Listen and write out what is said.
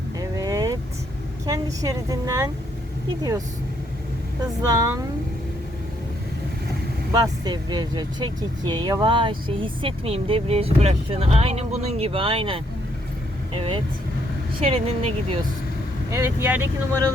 Evet. Kendi şeridinden gidiyorsun. Hızlan. Bas debriyaja, çek ikiye, yavaşça hissetmeyeyim debriyajı bıraktığını. Aynı bunun gibi, aynen. Evet. Şeridinde gidiyorsun. Evet, yerdeki numaralı.